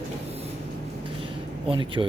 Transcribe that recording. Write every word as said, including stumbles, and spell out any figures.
on iki.